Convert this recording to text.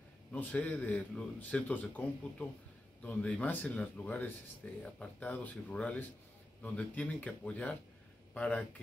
No sé, de los centros de cómputo, donde y más en los lugares apartados y rurales, donde tienen que apoyar para que